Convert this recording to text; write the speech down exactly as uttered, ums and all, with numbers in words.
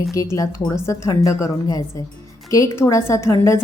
केकला थोडंसं थंड करून घ्यायचं आहे. केक थोडासा थंड.